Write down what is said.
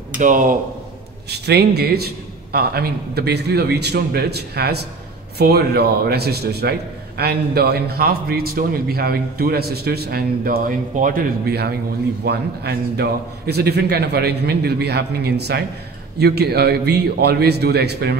The strain gauge, basically the Wheatstone bridge has four resistors, right? And in half Wheatstone we'll be having two resistors, and in quarter we'll be having only one. And it's a different kind of arrangement will be happening inside. We always do the experiment.